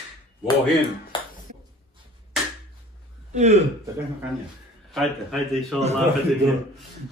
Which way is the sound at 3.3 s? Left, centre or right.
Right.